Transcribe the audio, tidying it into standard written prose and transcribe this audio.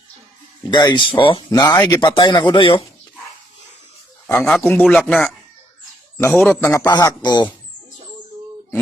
Guys, oh, naay gipatay na ko dayo. Ang akong bulak na nahurot na nga pahak ko.